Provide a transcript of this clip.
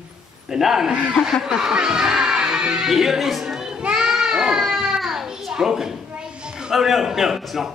Banana. You hear this? No. Oh, it's broken. Oh, no, no, it's not.